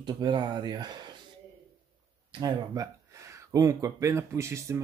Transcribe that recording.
Tutto per aria. Vabbè. Comunque, appena poi sistemerò.